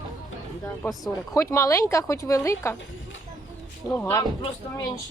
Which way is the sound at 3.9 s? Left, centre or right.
Centre.